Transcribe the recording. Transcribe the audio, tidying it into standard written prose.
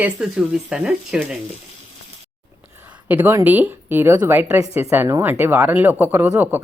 చేస్తూ చూపిస్తాను చూడండి. ఇదిగోండి, ఈరోజు వైట్ రైస్ చేశాను. అంటే వారంలో ఒక్కొక్క రోజు ఒక్కొక్క.